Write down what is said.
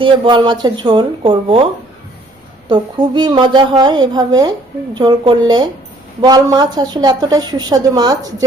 দিয়ে বোয়াল মাছের ঝোল করব। তো খুবই মজা হয় এভাবে ঝোল করলে। বোয়াল মাছ আসলে এতটাই সুস্বাদু মাছ যে।